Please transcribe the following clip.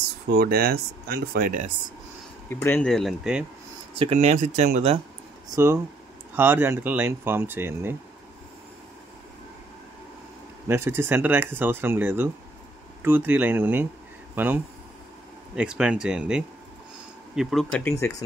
4 dash and 5 dash. ఇప్పుడు ఏం చేయాలంటే, సో ఇక్కడ నేమ్స్ ఇచ్చాం కదా, so horizontal line form చేయండి. నెక్స్ట్ వచ్చి సెంటర్ యాక్సిస్ అవసరం లేదు, 2 3 లైన్ని మనం ఎక్స్పాండ్ చేయండి. ఇప్పుడు కటింగ్ సెక్షన్.